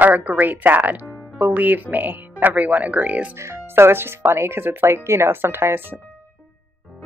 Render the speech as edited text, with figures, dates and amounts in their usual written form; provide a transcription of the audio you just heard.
are a great dad. Believe me, everyone agrees. So it's just funny because it's like, you know, sometimes